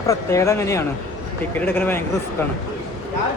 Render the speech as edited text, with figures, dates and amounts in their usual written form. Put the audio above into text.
പ്രത്യേകത അങ്ങനെയാണ്, ടിക്കറ്റ് എടുക്കാൻ ഭയങ്കര റിസ്ക്കാണ്.